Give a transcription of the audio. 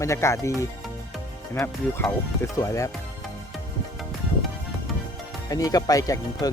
รรยากาศดี เห็นไหมครับวิวเขาสวยๆแล้ว อันนี้ก็ไปแก่งหินเพลิง